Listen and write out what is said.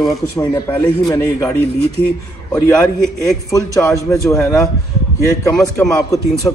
कुछ महीने पहले ही मैंने ये गाड़ी ली थी और यार ये एक फुल चार्ज में जो है ना ये कम से कम आपको 300